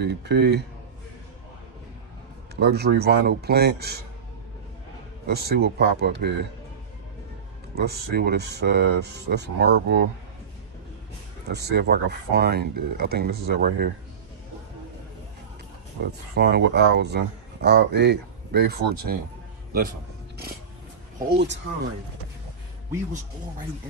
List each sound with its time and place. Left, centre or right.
0.0 s speech: right
2.5 s speech: right
5.2 s speech: right
7.7 s speech: right
11.4 s speech: right
16.0 s speech: right
21.3 s speech: right